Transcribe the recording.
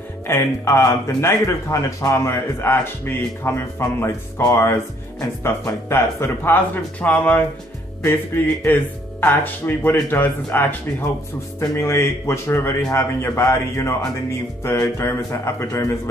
And the negative kind of trauma is actually coming from like scars and stuff like that. So the positive trauma basically is actually what it does is actually help to stimulate what you already have in your body, you know, underneath the dermis and epidermis.